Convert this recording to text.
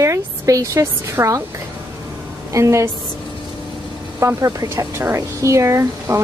Very spacious trunk and this bumper protector right here.